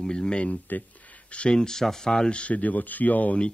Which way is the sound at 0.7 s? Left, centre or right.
Left.